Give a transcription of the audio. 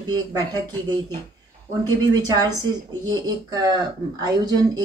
भी एक बैठक की गई थी, उनके भी विचार से ये एक आयोजन।